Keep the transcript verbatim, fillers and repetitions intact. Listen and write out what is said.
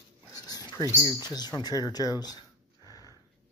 This is pretty huge. This is from Trader Joe's.